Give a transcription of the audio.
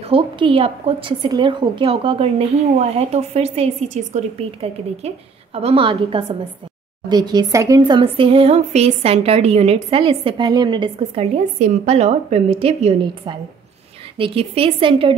Hope कि ये आपको अच्छे से क्लियर हो गया होगा। अगर नहीं हुआ है तो फिर से इसी चीज़ को रिपीट करके देखिए। अब हम आगे का समझते हैं। देखिए सेकंड समझते हैं हम face centred unit cell. इससे पहले हमने डिस्कस कर लिया सिंपल और primitive unit cell. देखिए फेस सेंटर्ड।